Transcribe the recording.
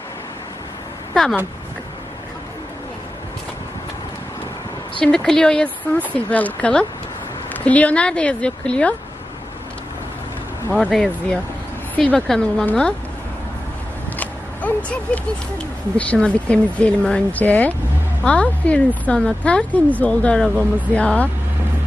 Tamam. Şimdi Clio yazısını sil bakalım. Clio nerede yazıyor Clio? Orada yazıyor. Sil bakalım onu. Önce bir dışını. Dışını bir temizleyelim önce. Aferin sana. Tertemiz oldu arabamız ya.